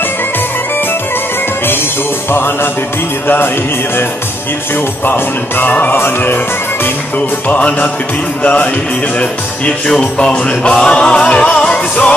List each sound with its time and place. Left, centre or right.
2.3 s music: left
5.0 s music: left
7.4 s speech: left
8.4 s music: left
9.2 s speech: centre